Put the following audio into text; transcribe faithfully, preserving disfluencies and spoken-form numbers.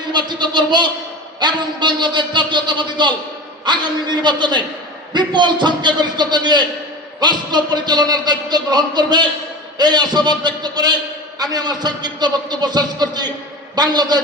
নির্বাচিত করব এবং বাংলাদেশ জাতীয়তাবাদী দল আগামী নির্বাচনে বিপুল সংখ্যাগরিষ্ঠতা নিয়ে রাষ্ট্র পরিচালনার দায়িত্ব গ্রহণ করবে, এই আশাবাদ ব্যক্ত করে আমি আমার সংক্ষিপ্ত বক্তব্য শেষ করছি। বাংলাদেশ।